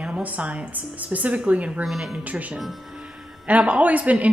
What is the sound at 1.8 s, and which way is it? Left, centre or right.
Speech, centre.